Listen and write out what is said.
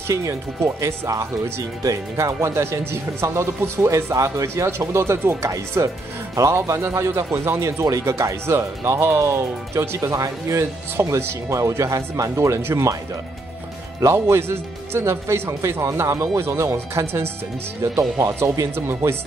天元突破 SR 合金，对，你看万代现在基本上都不出 SR 合金，它全部都在做改色。然后反正他又在魂商店做了一个改色，然后就基本上还因为冲着情怀，我觉得还是蛮多人去买的。然后我也是真的非常非常的纳闷，为什么那种堪称神级的动画周边这么会